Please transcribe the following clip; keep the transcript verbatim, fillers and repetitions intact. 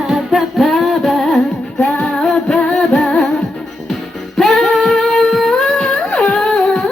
Ba ba ba ba ba ba.